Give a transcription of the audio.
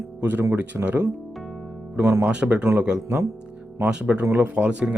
పూజ room కూడా ఇచ్చున్నారు. ఇప్పుడు మనం మాస్టర్ బెడ్రూమ్లోకి వెళ్తున్నాం. మాస్టర్ బెడ్రూమ్లో ఫాల్ సీలింగ్.